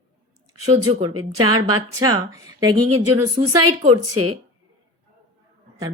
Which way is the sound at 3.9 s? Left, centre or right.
Right.